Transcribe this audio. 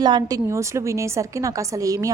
ఇలాంటి న్యూస్లు వినేసరికి నాకు అసలు ఏమీ.